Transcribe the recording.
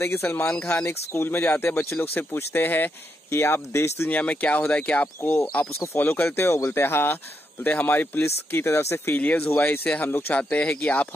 कि सलमान खान एक स्कूल में जाते हैं, बच्चे लोग से पूछते हैं कि आप देश दुनिया में क्या हो रहा है, क्या आप उसको फॉलो करते हो? बोलते हैं हाँ। बोलते हैं हमारी पुलिस की तरफ से फेलियर्स हुआ है, इसे हम लोग चाहते हैं कि आप।